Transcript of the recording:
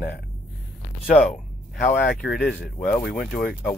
That. So, how accurate is it? Well, we went to a